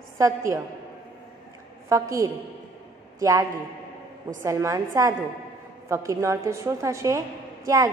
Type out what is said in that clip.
સત્ય, ફકીર ત્યાગી, મુસલમાન સાધુ. ફકીરનો અર્થ શું થશે? ત્યાગી.